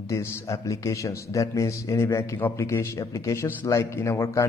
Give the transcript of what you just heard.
These applications. That means any banking applications like in our country.